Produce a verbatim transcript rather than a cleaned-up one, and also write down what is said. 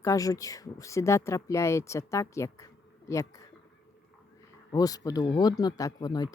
Кажуть, завжди трапляється так, як, як Господу угодно, так воно й.